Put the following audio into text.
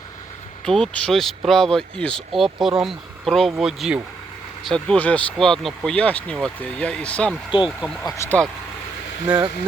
Тут щось справа із опором проводів. Це дуже складно пояснювати. Я і сам толком аж так не